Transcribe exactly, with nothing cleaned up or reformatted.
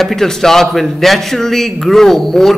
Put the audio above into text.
Capital stock will naturally grow more.